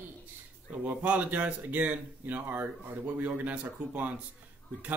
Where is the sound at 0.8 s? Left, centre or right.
Right.